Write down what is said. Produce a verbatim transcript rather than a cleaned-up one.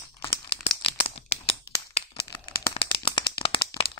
(no speech)